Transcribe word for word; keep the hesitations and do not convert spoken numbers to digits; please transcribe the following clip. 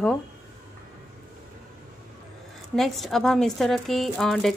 हो। नेक्स्ट अब हम इस तरह की।